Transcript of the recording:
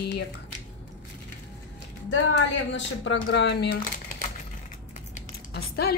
Далее в нашей программе остались.